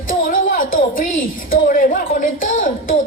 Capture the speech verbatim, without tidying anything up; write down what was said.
โตแล้วว่าโตฟรีโตเร็วว่าคอนเทนเตอร์โต.